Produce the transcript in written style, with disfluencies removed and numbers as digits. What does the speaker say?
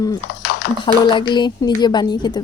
ভালো লাগলে নিজে বানিয়ে খেতে।